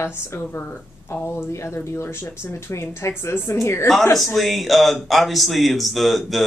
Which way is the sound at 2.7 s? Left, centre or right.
Left.